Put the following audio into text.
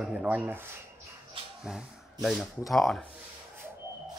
Hiển Oanh này. Đấy, đây là Phú Thọ này.